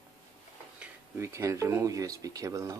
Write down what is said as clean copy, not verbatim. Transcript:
We can remove USB cable now.